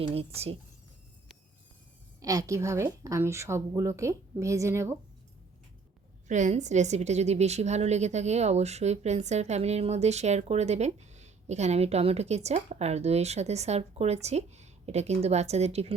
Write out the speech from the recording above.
নিচ্ছি। একইভাবে আমি সবগুলোকে ভেজে নেব। ফ্রেন্ডস, রেসিপিটা যদি বেশি ভালো লেগে থাকে অবশ্যই ফ্রেন্ডস আর ফ্যামিলির মধ্যে শেয়ার করে দেবেন। এখানে আমি টমেটো কেচাপ আর দইয়ের সাথে সার্ভ করেছি। এটা কিন্তু বাচ্চাদের টিফিন।